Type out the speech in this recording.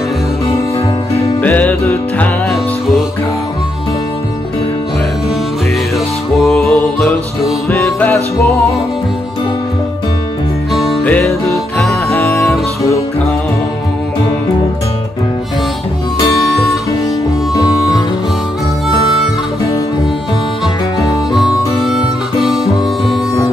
Better times will come when this world learns to live as one. Better times will come.